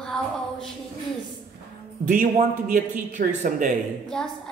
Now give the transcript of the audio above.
How old she is. Do you want to be a teacher someday? Yes.